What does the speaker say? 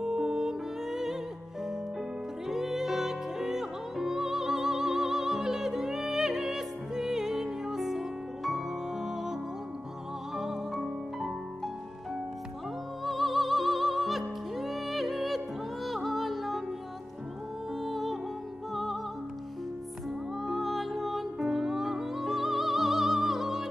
Pria che al destino soccomba, fa che dalla mia tomba s'allontani.